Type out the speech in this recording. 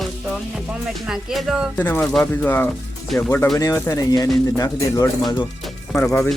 તો અમને કોમેન્ટમાં કહેજો. છે ને મારા ભાભી જો આ જે ગોટા બનાવ્યા હતા ને, એની અંદર નાખી દે લોટમાં. જો મારા ભાભી.